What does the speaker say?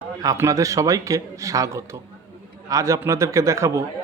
আপনাদের সবাইকে স্বাগত। আজ আপনাদেরকে দেখাবো।